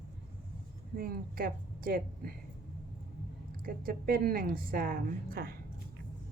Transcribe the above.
1กับ7ก็จะเป็น13ค่ะ